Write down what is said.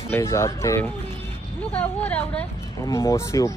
ले जाते मौसी।